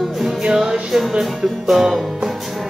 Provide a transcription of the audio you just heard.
ง้อฉันมันตุปอง